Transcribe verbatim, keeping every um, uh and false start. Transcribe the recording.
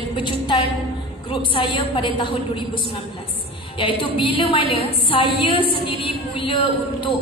Pecutan grup saya pada tahun dua ribu sembilan belas, iaitu bila mana saya sendiri mula untuk